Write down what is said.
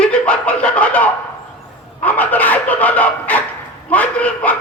City corporation হলো আমাদের আয়তন হলো 35।